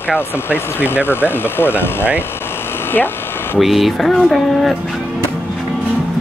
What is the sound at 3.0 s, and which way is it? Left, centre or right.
Speech, left.